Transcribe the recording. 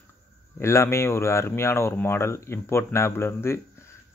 எல்லாமே ஒரு அருமையான ஒரு மாடல். இம்போர்ட் நேப்லேருந்து.